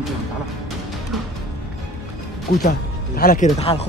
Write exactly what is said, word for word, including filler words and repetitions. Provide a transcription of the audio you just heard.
تعالى كوتا، تعالى كده، تعالى.